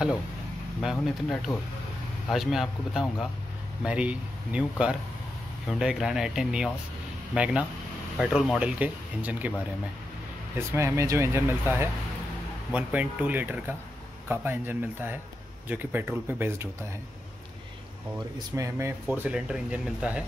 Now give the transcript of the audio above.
Hello, मैं हूं नितिन राठौर। आज मैं आपको बताऊंगा मेरी new car Hyundai Grand i10 Nios Magna petrol model के इंजन के बारे में। इसमें हमें जो इंजन मिलता है 1.2 लीटर का कापा इंजन मिलता है, जो कि पेट्रोल पे बेस्ड होता है। और इसमें हमें 4 सिलेंडर इंजन मिलता है।